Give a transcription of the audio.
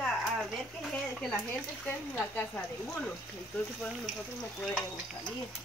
A ver que la gente esté en la casa de uno. Entonces por eso nosotros no podemos salir.